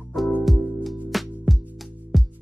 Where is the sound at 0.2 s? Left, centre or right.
Centre.